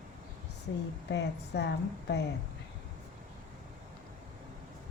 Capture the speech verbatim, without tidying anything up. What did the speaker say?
สี่แปดสามแปด